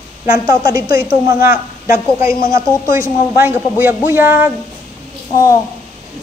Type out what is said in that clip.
Lantaw ta dito itong mga dagko kayong mga tutoy sa mga babae nga pabuyag-buyag. Oh.